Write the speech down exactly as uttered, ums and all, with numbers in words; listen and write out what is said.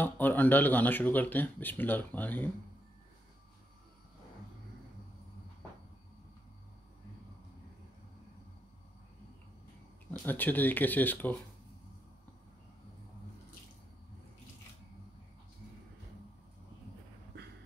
और अंडा लगाना शुरू करते हैं। बिस्मिल्लाहिर्रहमानिर्रहीम। अच्छे तरीके से इसको।